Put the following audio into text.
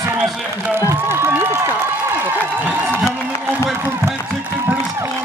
So much, ladies and gentlemen. The music stopped. Ladies and gentlemen, all the way from Penticton, British Columbia.